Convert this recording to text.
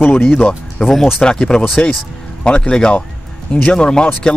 Colorido, ó. Eu vou mostrar aqui pra vocês. Olha que legal. Em dia normal, isso aqui é